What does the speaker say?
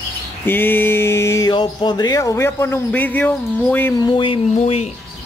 Y os voy a poner un vídeo muy, muy, muy.